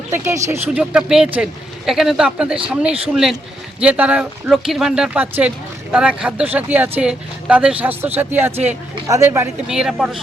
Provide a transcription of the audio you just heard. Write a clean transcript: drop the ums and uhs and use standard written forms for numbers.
প্রত্যেকেই সেই সুযোগটা পেয়েছেন। এখানে তো আপনাদের সামনেই শুনলেন যে তারা লক্ষ্মীর ভাণ্ডার পাচ্ছেন, তারা খাদ্যসাথী আছে, তাদের স্বাস্থ্যসাথী আছে, তাদের বাড়িতে মেয়েরা পড়াশোনা।